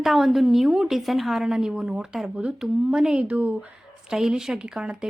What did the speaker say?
ಒಂದು new design ಹಾರನ ನೀವು ನೋಡ್ತಾ ಇರ್ಬೋದು. ತುಂಬಾ ಇದು ಸ್ಟೈಲಿಶ್ ಆಗಿ ಕಾಣುತ್ತೆ.